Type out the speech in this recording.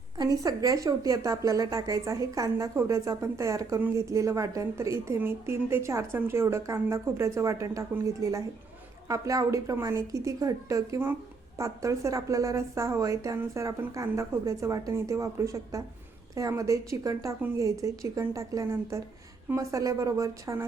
आणि सगळ्यात शेवटी आता आपल्याला टाकायचं आहे कांदा खोबऱ्याचं आपण तयार करून घेतलेलं वाटण. तर इथे मी 3 ते 4 चमचे एवढं कांदा खोबऱ्याचं वाटण टाकून घेतलेलं आहे. आपल्या आवडीप्रमाणे किती घट्ट किंवा पातळसर आपल्याला रस्सा हवा आहे त्यानुसार आपण कांदा खोबऱ्याचं वाटण इथे वापरू शकता. तर यामध्ये चिकन टाकून घ्यायचं आहे. चिकन टाकल्यानंतर मसाल्याबरोबर छान.